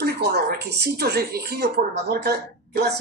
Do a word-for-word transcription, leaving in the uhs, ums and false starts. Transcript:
Con los requisitos exigidos por el manual.